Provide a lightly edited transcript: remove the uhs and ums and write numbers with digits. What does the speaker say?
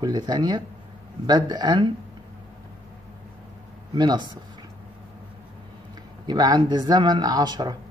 كل ثانية بدءا من الصفر. يبقى عند الزمن 10.